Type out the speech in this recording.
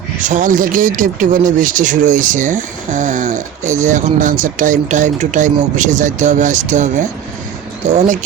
সকাল থেকেই টিপটিপানি বৃষ্টি শুরু হয়েছে। এই যে এখন লাঞ্চের time, time to time অফিসে যাইতে হবে, আসতে হবে। তো অনেক।